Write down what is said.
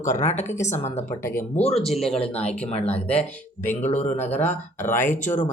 ಕರ್ನಾಟಕಕ್ಕೆ ಸಂಬಂಧಪಟ್ಟಾಗೆ ಮೂರು ಜಿಲ್ಲೆಗಳನ್ನು ಆಯ್ಕೆ ಮಾಡಲಾಗಿದೆ: ಬೆಂಗಳೂರು ನಗರ, ರಾಯಚೂರು.